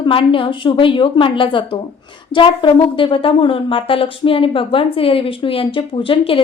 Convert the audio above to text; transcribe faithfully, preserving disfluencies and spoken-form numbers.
मान्य शुभ योग मानला जातो, ज्यात प्रमुख देवता म्हणून माता लक्ष्मी आणि भगवान श्री हरी विष्णू यांचे पूजन केले.